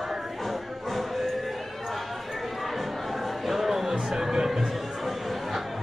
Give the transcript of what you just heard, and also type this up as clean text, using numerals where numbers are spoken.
The other one was so good. This one's.